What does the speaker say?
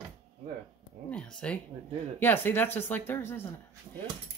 There. Yeah, see? It did it. Yeah, see, that's just like theirs, isn't it? Yeah.